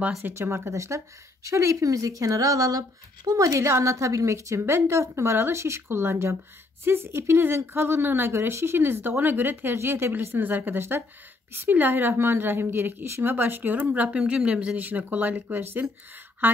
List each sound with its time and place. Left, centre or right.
0.2 s speech: right
4.6 s a woman's voice: right